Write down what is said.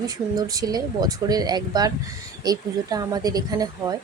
সুন্দর ছিলে। বছরের একবার এই পুজোটা আমাদের এখানে হয়।